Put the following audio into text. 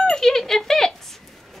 It fits.